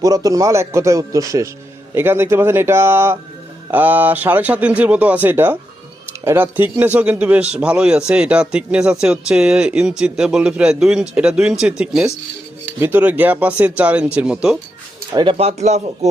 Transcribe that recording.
পুরাতন মাল, এক কথায় উত্তর শেষ। এখানে দেখতে পাচ্ছেন এটা 7.5 ইঞ্চির মতো আছে। এটা থিকনেসও কিন্তু বেশ ভালোই আছে। এটা থিকনেস আছে হচ্ছে ইঞ্চিতে বললে প্রায় 2 ইঞ্চ, এটা 2 ইঞ্চি থিকনেস, ভিতরে গ্যাপ আছে 4 ইঞ্চির মতো। আর এটা পাতলা।